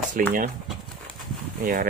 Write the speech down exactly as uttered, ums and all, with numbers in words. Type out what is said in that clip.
Aslinya. Ya.